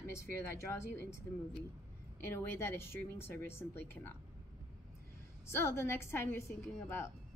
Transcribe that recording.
Atmosphere that draws you into the movie in a way that a streaming service simply cannot. So the next time you're thinking about